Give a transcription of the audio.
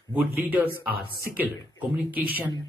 Good leaders are skilled communication.